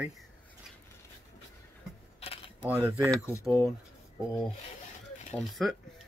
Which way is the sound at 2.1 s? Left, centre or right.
Left.